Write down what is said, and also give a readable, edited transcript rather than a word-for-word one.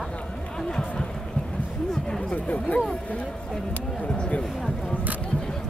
ようって言ってる。